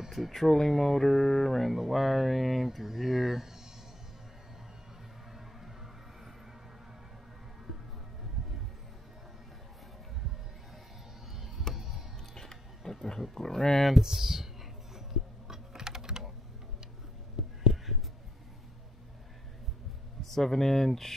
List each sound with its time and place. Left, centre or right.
0.1 s speech: centre
11.7 s music: centre
12.4 s biting: centre
13.4 s speech: centre
14.0 s speech: centre
15.0 s typing: centre
17.4 s a sound: centre
20.2 s speech: centre